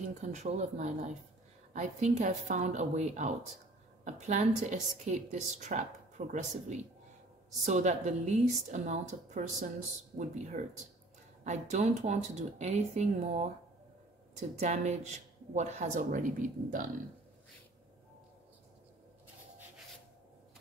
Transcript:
Control of my life. I think I've found a way out, a plan to escape this trap progressively, so that the least amount of persons would be hurt. I don't want to do anything more to damage what has already been done.